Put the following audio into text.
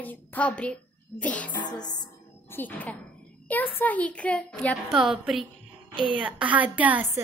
Pobre versus rica. Eu sou a rica e a pobre é a Hadassa.